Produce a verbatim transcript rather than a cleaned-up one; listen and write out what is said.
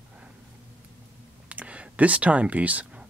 This timepiece